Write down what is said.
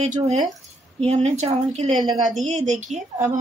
जो है ये हमने चावल की लेयर लगा दी है। देखिए अब।